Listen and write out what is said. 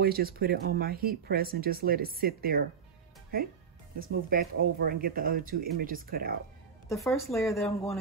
Always just put it on my heat press and just let it sit there. Okay, let's move back over and get the other two images cut out. The first layer that I'm going